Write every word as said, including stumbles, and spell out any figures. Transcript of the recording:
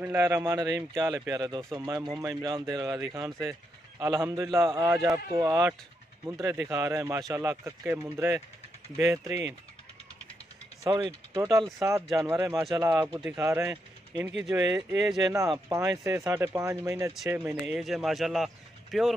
बिस्मिल्लाहिर्रहमानिर्रहीम। क्या हाल है प्यारे दोस्तों, मैं मोहम्मद इमरान देर गाजी खान से। अल्हम्दुलिल्लाह आज आपको आठ मुंदरे दिखा रहे हैं माशाल्लाह, कक्के मुंदरे बेहतरीन। सॉरी टोटल सात जानवर है माशाल्लाह आपको दिखा रहे हैं। इनकी जो एज है ना पाँच से साढ़े पाँच महीने छः महीने एज है माशाल्लाह, प्योर।